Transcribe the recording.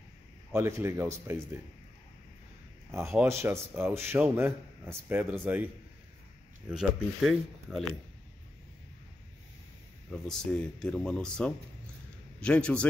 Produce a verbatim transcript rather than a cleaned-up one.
Olha que legal os pés dele. A rocha, as, o chão, né? As pedras aí, eu já pintei, olha aí. Pra você ter uma noção. Gente, usei